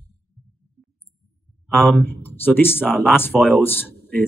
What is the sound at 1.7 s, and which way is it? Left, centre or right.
Speech, centre.